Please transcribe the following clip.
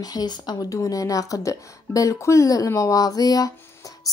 تمحيص أو دون نقد، بل كل المواضيع.